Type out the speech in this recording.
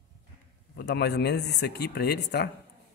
Vou dar mais ou menos isso aqui pra eles, tá?